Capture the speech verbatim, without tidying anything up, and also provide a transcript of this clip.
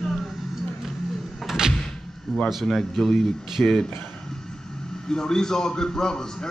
We watching that Gillie the Kid. You know, these are all good brothers.